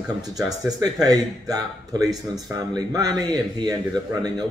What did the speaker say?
Come to justice. They paid that policeman's family money and he ended up running away.